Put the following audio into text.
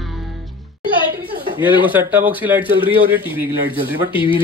ये देखो set top box की लाइट चल रही है और ये टीवी की लाइट चल रही है, पर टीवी।